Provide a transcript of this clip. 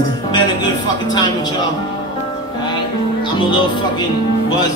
Been a good fucking time with y'all. Alright? I'm a little fucking buzzed.